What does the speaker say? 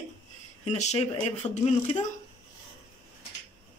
هنا الشاي بقى إيه، بفضي منه كده.